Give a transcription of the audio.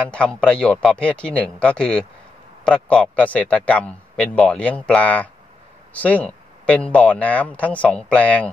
ทำประโยชน์ประเภทที่ 1 ก็คือ ประกอบเกษตรกรรมเป็นบ่อเลี้ยงปลา ซึ่งเป็นบ่อน้ำทั้งสองแปลง